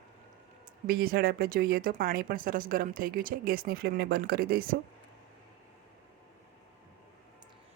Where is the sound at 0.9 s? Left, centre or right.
Right.